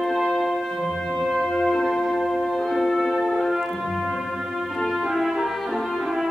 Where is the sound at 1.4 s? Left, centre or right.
Centre.